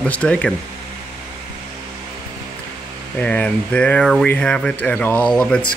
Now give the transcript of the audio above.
Mistaken. And there we have it in all of its